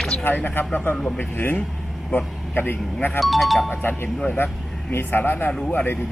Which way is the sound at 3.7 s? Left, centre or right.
Left.